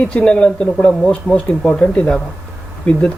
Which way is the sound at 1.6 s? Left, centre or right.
Centre.